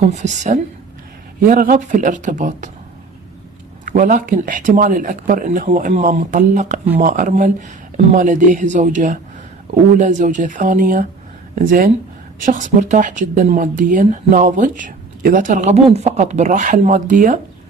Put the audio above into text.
في السن، يرغب في الارتباط، ولكن الاحتمال الأكبر أنه هو إما مطلق، إما أرمل، إما لديه زوجة أولى، زوجة ثانية. زين، شخص مرتاح جدا ماديا، ناضج. إذا ترغبون فقط بالراحة المادية.